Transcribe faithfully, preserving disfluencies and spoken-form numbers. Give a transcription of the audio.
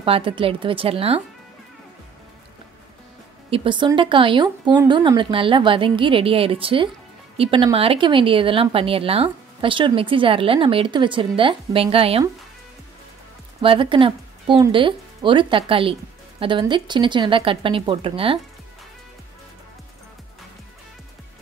பாத்திரத்தில் எடுத்து வச்சிடலாம். இப்போ சுண்டைக்காயும் பூண்டும் நம்மளுக்கு நல்லா வதங்கி ரெடி ஆயிடுச்சு. இப்போ நம்ம அரைக்க வேண்டியதெல்லாம் பண்ணிடலாம். ஃபஸ்ட்டு ஒரு மிக்சி ஜாரில் நம்ம எடுத்து வச்சுருந்த வெங்காயம், வதக்கின பூண்டு, ஒரு தக்காளி, அதை வந்து சின்ன சின்னதாக கட் பண்ணி போட்டுருங்க.